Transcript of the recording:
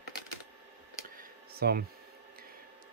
Some.